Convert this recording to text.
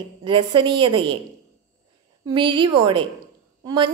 രസനീയതയെ. മിഴിവോടെ.